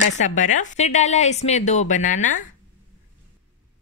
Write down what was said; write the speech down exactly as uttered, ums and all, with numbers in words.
सा बर्फ। फिर डाला इसमें दो बनाना।